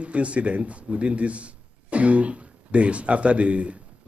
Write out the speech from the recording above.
Incident within these few days after the